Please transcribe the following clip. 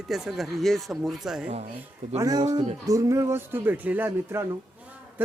त्याचं घर हे समोरचं आहे. आणि दुर्मिळ वस्तू भेटलेल्या आहे मित्रांनो. तर.